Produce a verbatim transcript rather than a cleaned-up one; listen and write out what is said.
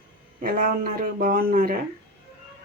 ఎలా ఉన్నారు? బాగున్నారా?